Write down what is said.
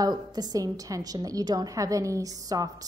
The same tension, that you don't have any soft